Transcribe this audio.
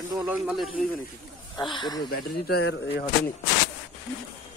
মারলে এঠে রইবে নাকি? ব্যাটারিটা এর হবে নি।